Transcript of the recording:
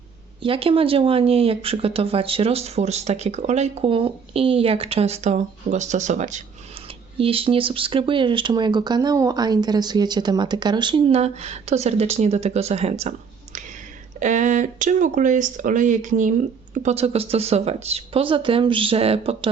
Jakie ma działanie, jak przygotować roztwór z takiego olejku i jak często go stosować. Jeśli nie subskrybujesz jeszcze mojego kanału, a interesuje Cię tematyka roślinna, to serdecznie do tego zachęcam. Czym w ogóle jest olejek neem i po co go stosować? Poza tym, że podczas